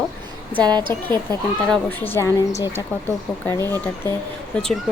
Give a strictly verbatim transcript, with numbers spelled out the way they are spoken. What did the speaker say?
যারা এটা খেয়ে থাকেন তারা অবশ্যই জানেন যে এটা কত উপকারী। এটাতে প্রচুর।